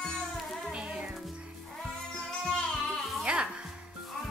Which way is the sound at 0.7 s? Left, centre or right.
Right.